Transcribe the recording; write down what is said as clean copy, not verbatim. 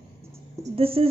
This is